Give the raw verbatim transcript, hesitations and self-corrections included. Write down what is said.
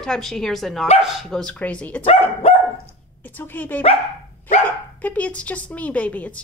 Time she hears a knock, she goes crazy. It's okay. It's okay, baby. Pippi, Pippi, it's just me, baby. It's